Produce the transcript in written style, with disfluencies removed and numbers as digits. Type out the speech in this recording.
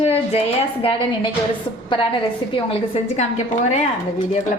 Jaya's garden. இன்னைக்கு ஒரு சூப்பரான ரெசிபி உங்களுக்கு செஞ்சு காமிக்க போகிறேன். அந்த வீடியோக்குள்ளே.